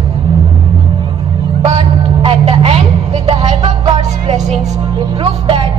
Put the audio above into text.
But at the end, with the help of God's blessings, we proved that.